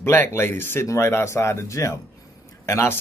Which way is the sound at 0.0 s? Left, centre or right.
Left.